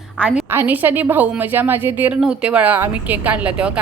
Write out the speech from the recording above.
आणि अनिशानी भाऊ म्हणजे माझे दीर नव्हते बाळा, आम्ही केक आणला तेव्हा.